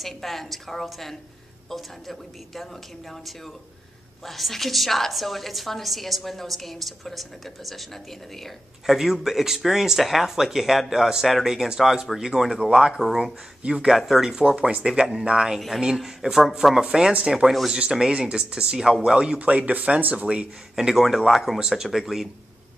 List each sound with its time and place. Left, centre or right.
0.0 s a woman's voice: centre
8.8 s speech: centre
13.6 s speech: centre
13.8 s speech: centre; by 20.2 s right
20.2 s speech: centre
21.5 s a woman's voice: centre